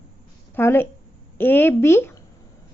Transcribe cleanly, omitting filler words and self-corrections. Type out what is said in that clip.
তাহলে A B.